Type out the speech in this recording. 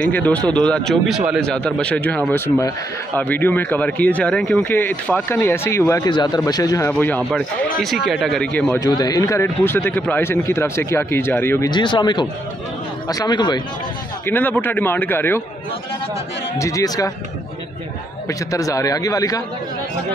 कि दोस्तों 2024 वाले ज़्यादातर बछड़े जो हैं वो इस वीडियो में कवर किए जा रहे हैं, क्योंकि इत्तफाक़न ऐसे ही हुआ है कि ज़्यादातर बछड़े जो हैं वो यहाँ पर इसी कैटेगरी के मौजूद हैं। इनका रेट पूछ लेते हैं कि प्राइस इनकी तरफ से क्या की जा रही होगी। जी अस्सलाम वालेकुम। अस्सलाम वालेकुम भाई, कितने का पुट्ठा डिमांड कर रहे हो? जी, इसका 75,000 है। आगे वाली का?